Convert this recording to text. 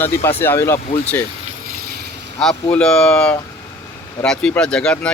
નદી પાસે આવેલો આ પુલ છે. આ પુલ રાજપીપળા જગાતના.